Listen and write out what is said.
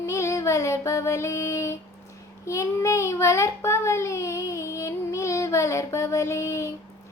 என்னில் வளர்பவளே, என்னை வளர்ப்பவளே, என்னில் வளர்பவளே.